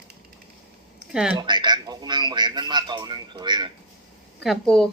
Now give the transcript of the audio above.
ค่ะ บ่ให้กัน61บ่เห็นมันมา91เสยน่ะ ค่ะปู